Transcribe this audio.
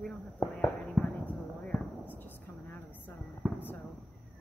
We don't have to lay out any money to the lawyer. It's just coming out of the settlement, so.